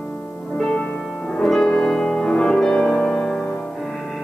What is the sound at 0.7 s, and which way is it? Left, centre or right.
Music, centre.